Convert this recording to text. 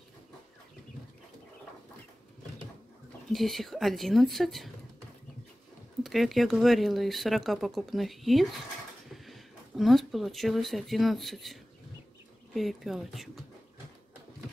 Здесь их 11. Вот, как я говорила, из 40 покупных яиц у нас получилось 11 перепелочек.